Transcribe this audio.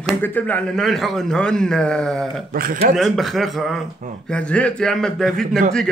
كان كاتب لي على نوعين حقن هون. بخاخات؟ نوعين بخاخه. زهقت يا عم، ده مفيش نتيجة.